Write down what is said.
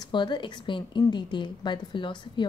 Further explained in detail by the philosophy.